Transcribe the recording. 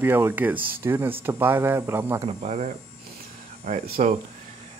Be able to get students to buy that, but I'm not going to buy that. All right, so.